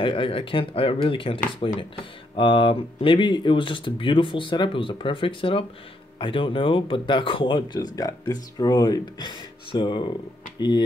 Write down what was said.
I really can't explain it. Maybe it was just a beautiful setup. It was a perfect setup. I don't know, but that quad just got destroyed. So yeah.